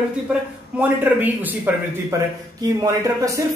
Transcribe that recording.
प्रवृत्ति पर है, मॉनिटर भी उसी प्रवृत्ति पर है कि मॉनिटर पर सिर्फ